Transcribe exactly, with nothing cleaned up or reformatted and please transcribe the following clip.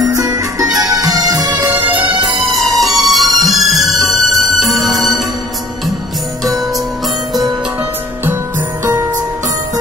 (no speech)